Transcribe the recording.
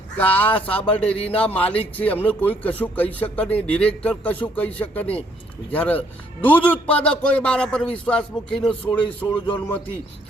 કે આ સાબર ડેરીના માલિક છે, એમને કોઈ કશું કહી શકે નહીં, ડિરેક્ટર કશું કહી શકે નહીં. જ્યારે દૂધ ઉત્પાદકોએ મારા પર વિશ્વાસ મૂકીને 16 16 ઝોનમાંથી.